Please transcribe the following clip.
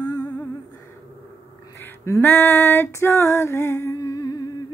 My darling.